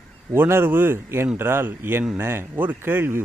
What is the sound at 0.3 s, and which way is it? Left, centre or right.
A man's voice, right.